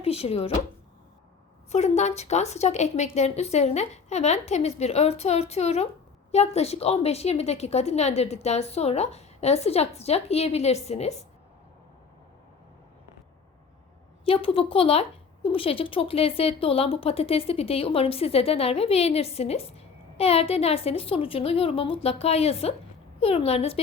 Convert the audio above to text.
Pişiriyorum. Fırından çıkan sıcak ekmeklerin üzerine hemen temiz bir örtü örtüyorum. Yaklaşık 15-20 dakika dinlendirdikten sonra sıcak sıcak yiyebilirsiniz. Yapımı kolay, yumuşacık, çok lezzetli olan bu patatesli pideyi umarım siz de dener ve beğenirsiniz. Eğer denerseniz sonucunu yoruma mutlaka yazın. Yorumlarınız